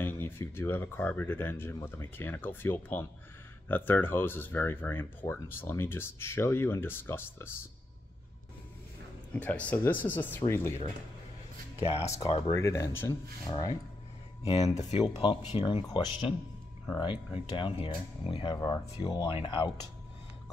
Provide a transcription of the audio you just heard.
If you do have a carbureted engine with a mechanical fuel pump, that third hose is very, very important. So let me just show you and discuss this. Okay, so this is a 3-liter gas carbureted engine, all right? And the fuel pump here in question, all right, right down here, and we have our fuel line out.